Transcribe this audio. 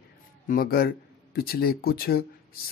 मगर पिछले कुछ।